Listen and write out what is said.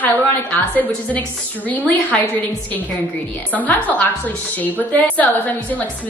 Hyaluronic acid, which is an extremely hydrating skincare ingredient. Sometimes I'll actually shave with it. So if I'm using like smooth